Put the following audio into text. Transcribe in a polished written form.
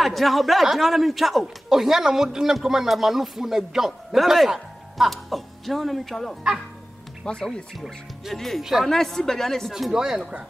Gyina hɔ, bra, gyina hɔ na mentwa o. Ohia na mo de nam kɔma na ma no fu na dwɔn. Bɛbɛ. Ah, oh, gyina hɔ na mentwa lɔ. Ah. Masa, woyɛ serious. Yɛ nie. Ɔna si baabi a na esi. Ti deɛ ɔyɛ no koraa.